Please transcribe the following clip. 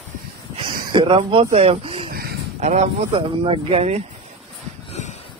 Работаем. Работаем ногами.